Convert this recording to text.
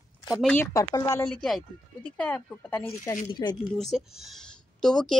तब मैं ये पर्पल वाला लेके आई थी, वो दिख रहा है आपको, पता नहीं दिख रहा नहीं दिख रहा है इतनी दूर से। तो वो।